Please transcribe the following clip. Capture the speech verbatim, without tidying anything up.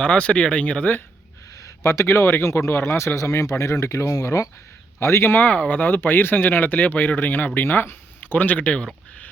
சராசரி எடைங்கிறது பத்து கிலோ வரைக்கும் கொண்டு வரலாம். சில சமயம் பன்னிரெண்டு கிலோவும் வரும். அதிகமாக, அதாவது பயிர் செஞ்ச நிலத்திலேயே பயிரிடுறீங்கன்னா அப்படின்னா குறைஞ்சிக்கிட்டே வரும்.